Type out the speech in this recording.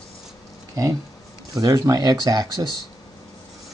Okay, so there's my x-axis.